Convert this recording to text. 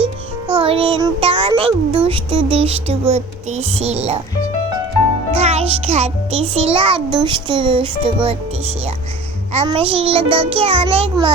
হরিণটা অনেক দুষ্টু দুষ্টু করতেছিল, ঘাস খাচ্তেছিল আর দুষ্টু দুষ্টু করতেছিল। আমার সেগুলো দেখে অনেক।